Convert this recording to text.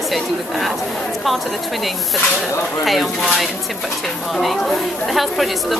Associated with that. It's part of the twinning for the Hay-on-Wye and Timbuktu in Mali. The health projects at the